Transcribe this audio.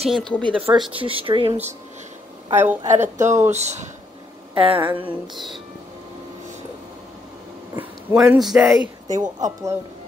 18th will be the first two streams. I will edit those, and Wednesday they will upload.